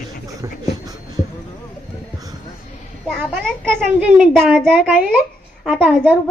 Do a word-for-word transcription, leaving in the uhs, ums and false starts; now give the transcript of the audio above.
त्या आबालाच का समजून मी दहा हजार काढले, आता हजार रुपये.